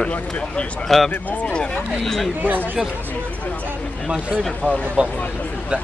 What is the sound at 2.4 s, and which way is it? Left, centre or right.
Speech, right.